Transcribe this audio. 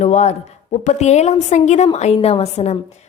37ஆம் சங்கீதம் 5ஆம் வசனம்.